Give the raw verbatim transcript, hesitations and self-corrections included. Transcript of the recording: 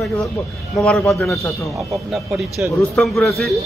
मुबारकबाद देना चाहता हूँ। आप अपना परिचय। रुस्तम कुरैशी।